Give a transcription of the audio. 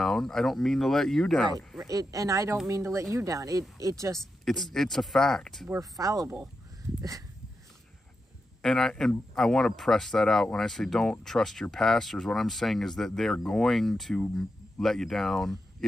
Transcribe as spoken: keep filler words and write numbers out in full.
I don't mean to let you down. Right. It, and I don't mean to let you down. It, it just... It's, it's a fact. We're fallible. And I, and I want to press that out when I say don't trust your pastors. What I'm saying is that they're going to let you down.